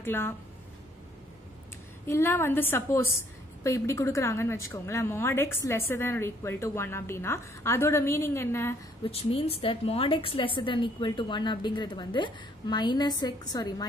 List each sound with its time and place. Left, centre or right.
0.0 s a woman's voice: centre
2.0 s a woman's voice: centre
9.0 s a woman's voice: left